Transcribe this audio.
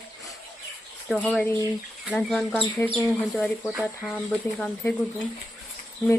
તો હવારી રાંધવાનું કામ થઈ ગયું, હંજવારી પોતા ઠામ બધું કામ થઈ ગયું હતું. મેં.